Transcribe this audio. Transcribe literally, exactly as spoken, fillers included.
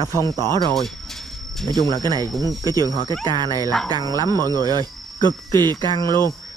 Phong tỏa rồi. Nói chung là cái này cũng, cái trường hợp cái ca này là căng lắm mọi người ơi, cực kỳ căng luôn.